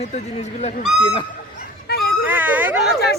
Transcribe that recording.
তো জিনিসগুলো খুব চেনা। হ্যাঁ, এগুলো তো।